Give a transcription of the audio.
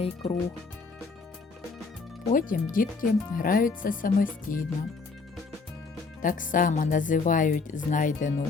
Круг. Потім дітки граються самостійно. Так само називають знайдену